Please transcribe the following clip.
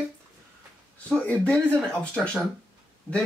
So if there is an obstruction, there